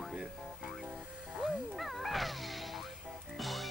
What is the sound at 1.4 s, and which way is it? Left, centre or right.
Speech, centre.